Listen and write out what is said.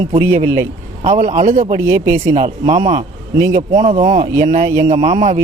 புரியவில்லை. அவள் அழுதபடியே பேசினாள். மாமா, நீங்க போனதும் என்னை எங்க மாமா.